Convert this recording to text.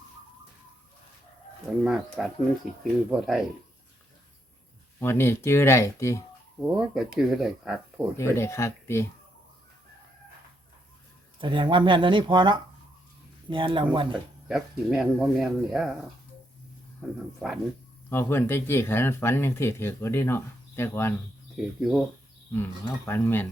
ส่วนมากฝันมันสิจื่อบ่ได้ งวดนี้จื่อได้ติ โอ้ย ก็จื่อได้คักโพด จื่อได้คักติ แสดงว่าแม่นแล้วนี่พ่อเนาะ แม่นแล้วงวดนี้ จักสิแม่นบ่แม่นแหล้ว มันหังฝัน เพราะเพิ่นแต่กี้คันฝันจังซี่ถืกกว่าเด้เนาะ แต่ก่อน ถืกอยู่ เราฝันแม่น